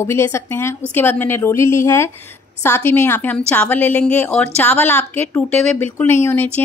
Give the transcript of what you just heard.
वो भी ले सकते हैं। उसके बाद मैंने रोली ली है, साथ ही में यहाँ पे हम चावल ले लेंगे। और चावल आपके टूटे हुए बिल्कुल नहीं होने चाहिए।